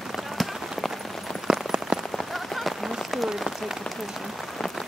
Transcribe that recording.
No steward to take the pushing.